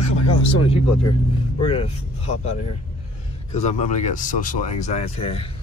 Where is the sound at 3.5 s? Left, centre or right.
Centre.